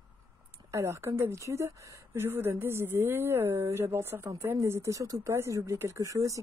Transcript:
Alors, comme d'habitude, je vous donne des idées, j'aborde certains thèmes, n'hésitez surtout pas si j'oublie quelque chose, si